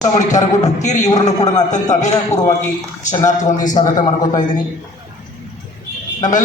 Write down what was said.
ಕ್ಯಾರಗುಡ್ ಹುಕ್ಕೇರಿ ಇವರನ್ನು ಕೂಡ ನಾನು ಅತ್ಯಂತ ಅಭಿನಯಪೂರ್ವವಾಗಿ ಶರಣಾರ್ಥಿಗಳೊಂದಿಗೆ ಸ್ವಾಗತ ಮಾಡ್ಕೋತಾ ಇದ್ದೀನಿ. ನಮ್ಮೆಲ್ಲ.